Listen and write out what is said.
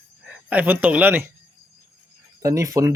ไอ้ฝนตกแล้วนี่ ตอนนี้ฝน